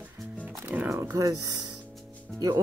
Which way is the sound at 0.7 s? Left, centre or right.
Right.